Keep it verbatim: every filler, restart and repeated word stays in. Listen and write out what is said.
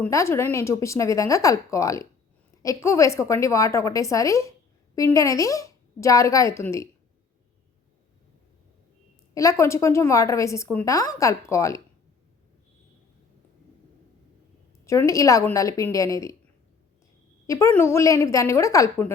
చూడండి, నేను చూపించిన విధంగా కలుపుకోవాలి. ఎక్కువ వేసుకోకండి వాటర్ ఒకటేసారి, పిండి అనేది జారుగా అవుతుంది. ఇలా కొంచెం కొంచెం వాటర్ వేసేసుకుంటా కలుపుకోవాలి. చూడండి, ఇలాగ ఉండాలి పిండి అనేది. ఇప్పుడు నువ్వులు లేని దాన్ని కూడా కలుపుకుంటున్నాను.